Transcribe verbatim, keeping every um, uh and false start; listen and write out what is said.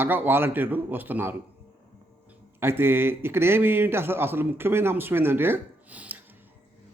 మగ వాలంటీర్లు వస్తున్నారు. అయితే ఇక్కడ ఏమి ఏంటి అసలు అసలు ముఖ్యమైన అంశం ఏంటంటే.